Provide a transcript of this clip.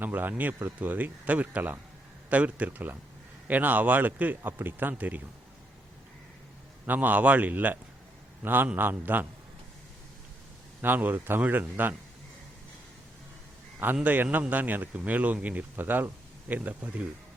நம்மளை அந்நியப்படுத்துவதை தவிர்த்திருக்கலாம். ஏன்னா அவளுக்கு அப்படித்தான் தெரியும். நம்ம அவள் இல்லை, நான் நான் தான், நான் ஒரு தமிழன் தான். அந்த எண்ணம் தான் எனக்கு மேலோங்கி நிற்பதால் இந்த பதிவு.